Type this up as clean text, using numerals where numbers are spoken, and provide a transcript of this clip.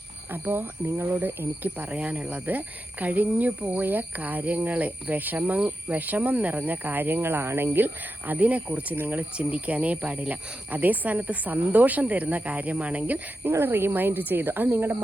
അപ്പോൾ നിങ്ങളോട് എനിക്ക് പറയാനുള്ളത്, കഴിഞ്ഞു പോയ കാര്യങ്ങൾ വിഷമം നിറഞ്ഞ കാര്യങ്ങളാണെങ്കിൽ അതിനെക്കുറിച്ച് നിങ്ങൾ ചിന്തിക്കാനേ പാടില്ല. അതേ സ്ഥാനത്ത് സന്തോഷം തരുന്ന കാര്യമാണെങ്കിൽ നിങ്ങൾ റീമൈൻഡ് ചെയ്തു അത് നിങ്ങളുടെ.